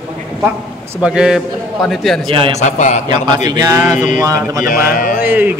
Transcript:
Pak, sebagai panitia nih. Ya, yang pastinya semua teman-teman,